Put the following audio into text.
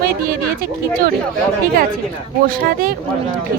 দিয়ে দিয়েছে খিচুড়ি, ঠিক আছে। প্রসাদে।